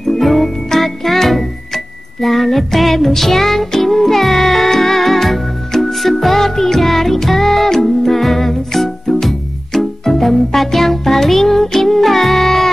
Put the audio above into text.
Lupakan planet Venus yang indah, seperti dari emas, tempat yang paling indah.